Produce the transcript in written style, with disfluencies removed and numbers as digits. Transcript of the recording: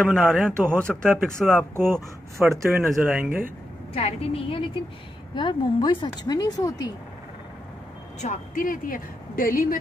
बना रहे हैं तो हो सकता है पिक्सल आपको फटते हुए नजर आएंगे। क्लैरिटी नहीं है, लेकिन यार मुंबई सच में नहीं सोती, जागती रहती है। दिल्ली में।